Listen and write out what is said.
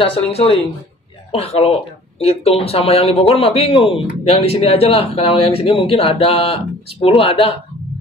Seling-seling. Wah, kalau ngitung sama yang di Bogor mah bingung. Yang di sini aja lah. Kalau yang di sini mungkin ada 10 ada.